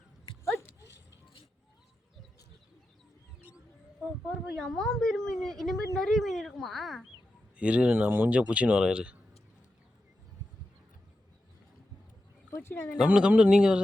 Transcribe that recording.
ஓ, அம்மா பேர் மீன். இந்த மாதிரி நிறைய மீன் இருக்குமா? இரு, நான் முடிஞ்ச பிடிச்சின்னு வரேன், இரு. கம்னு கம்னு நீங்கள்.